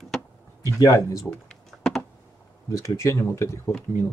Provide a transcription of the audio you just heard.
Идеальный звук. За исключением вот этих вот минусов.